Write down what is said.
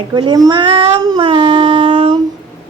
কোলে মাম্মা।